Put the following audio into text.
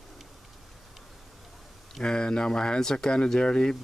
And now my hands are kind of dirty.